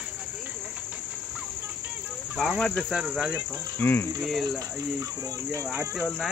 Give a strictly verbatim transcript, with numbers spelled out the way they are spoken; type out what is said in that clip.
బామార్ది sir Rajappa. వీళ్ళ ఇప్పుడు RT వాళ్ళ.